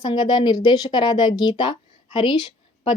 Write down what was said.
ಸಂಘದ ನಿರ್ದೇಶಕರಾದ ಗೀತಾ, ಹರೀಶ್.